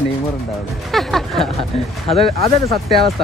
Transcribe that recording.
Neymar ഉണ്ടാവുള്ളൂ. അതൊരു സത്യാവസ്ഥ.